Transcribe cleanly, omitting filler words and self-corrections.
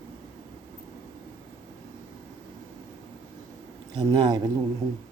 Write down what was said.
ทำง่ายเป็นลูกลุง